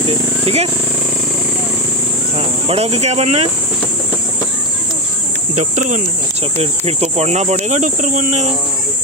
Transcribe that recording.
ठीक है। हाँ, बड़ा होकर क्या बनना है? डॉक्टर बनना है। अच्छा, फिर तो पढ़ना पड़ेगा, डॉक्टर बनना है।